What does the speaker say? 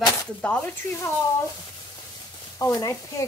That's the Dollar Tree haul. Oh, and I picked